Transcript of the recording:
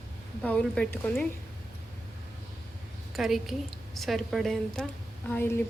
Bowl పెట్టుకొని కర్రీకి సరిపడేంత ఆయిల్ని.